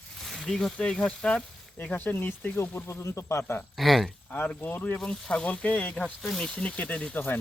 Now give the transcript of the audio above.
দিক হচ্ছে এই ঘাসটার, এই ঘাসের নিচ থেকে উপর পর্যন্ত পাতা। হ্যাঁ। আর গরু এবং ছাগলকে এই ঘাসটা মেশিনে কেটে দিতে হয়।